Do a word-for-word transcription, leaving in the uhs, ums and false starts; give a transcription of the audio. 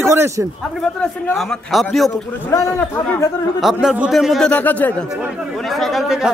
করেছেন? আপনি ভেতরে এসেছেন কেন? আপনি না না না, আপনি ভেতরে ঢুকে আপনার বুথের মধ্যে থাকার জায়গা।